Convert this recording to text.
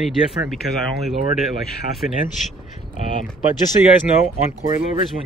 Any different because I only lowered it like half an inch. But just so you guys know, on coilovers, when